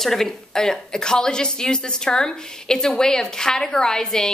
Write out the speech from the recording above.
Sort of an ecologist used this term. It's a way of categorizing.